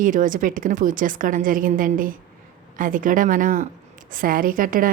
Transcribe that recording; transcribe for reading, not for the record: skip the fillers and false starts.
ఈరోజు పెట్టుకుని పూజ చేసుకోవడం జరిగిందండి. అది కూడా మనం శారీ కట్టడం.